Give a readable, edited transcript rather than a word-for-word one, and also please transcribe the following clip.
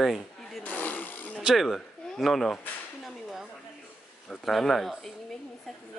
You do know me. You know Jayla. No, no. You know me well. That's not nice. And you make me second.